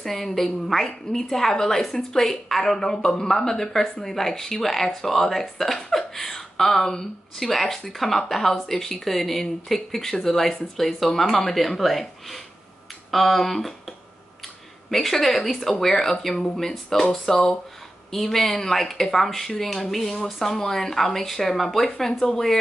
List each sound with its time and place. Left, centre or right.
0.0 s a woman's voice: centre
14.4 s a sound: centre
15.8 s a woman's voice: centre